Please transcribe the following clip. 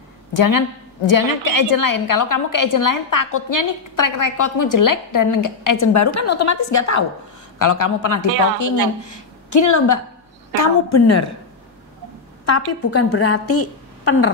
Jangan jangan ke agent lain. Kalau kamu ke agent lain, takutnya nih track recordmu jelek dan agent baru kan otomatis nggak tahu. Kalau kamu pernah dibookingin. Gini loh, Mbak, kamu bener. Tapi bukan berarti bener.